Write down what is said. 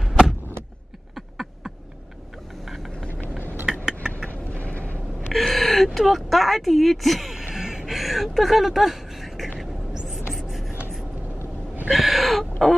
توقعت هيك دخلت.